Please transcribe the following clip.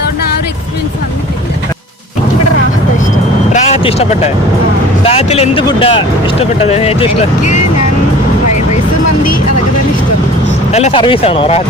അതുകൊണ്ട് ആ ഒരു എക്സ്പീരിയൻസ് വന്നിട്ടില്ല. റാഹത്ത് ഇഷ്ടപ്പെട്ടെ? റാഹത്തിൽ എന്ത് ഫുഡാ ഇഷ്ടപ്പെട്ടത് ഏറ്റവും ഇഷ്ടം? എനിക്ക് ഞാൻ ഫ്രൈഡ് റൈസ്, മന്തി, അതൊക്കെ തന്നെ ഇഷ്ടം. നല്ല സർവീസ് ആണോ റാഹത്ത്?